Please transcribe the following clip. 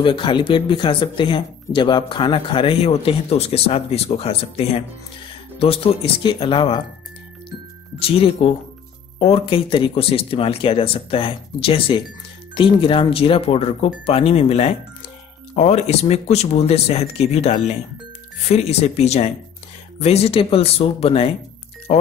सुबह खाली पेट भी खा सकते हैं, जब आप खाना खा रहे होते हैं तो उसके साथ भी इसको खा सकते हैं। दोस्तों, इसके अलावा जीरे को और कई तरीकों से इस्तेमाल किया जा सकता है, जैसे 3 ग्राम जीरा पाउडर को पानी में मिलाएं और इसमें कुछ बूंदें शहद की भी डाल लें, फिर इसे पी जाएं। वेजिटेबल सूप बनाएं।